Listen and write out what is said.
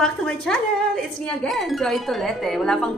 Back to my channel! It's me again, Joy Tolete. Wala pang